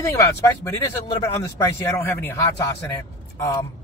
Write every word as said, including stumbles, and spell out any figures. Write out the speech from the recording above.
Anything about spicy, but it is a little bit on the spicy. I don't have any hot sauce in it. Um,